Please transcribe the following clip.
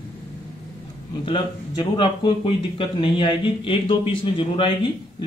मतलब जरूर आपको कोई दिक्कत नहीं आएगी, एक दो पीस में जरूर आएगी।